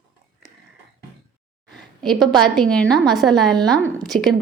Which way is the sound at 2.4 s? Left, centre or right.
Centre.